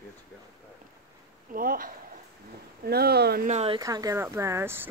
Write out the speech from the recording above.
What? No, no, you can't get up there. It's